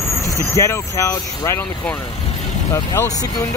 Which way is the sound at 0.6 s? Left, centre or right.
Left.